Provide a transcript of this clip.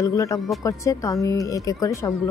টকবক করছে, তো আমি এক এক করে সবগুলো।